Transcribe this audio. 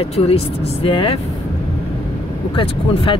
Touristes بزاف، وكتكون في.